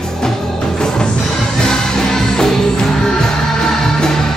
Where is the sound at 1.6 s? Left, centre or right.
Left.